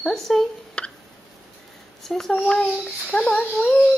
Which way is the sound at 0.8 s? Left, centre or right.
Left.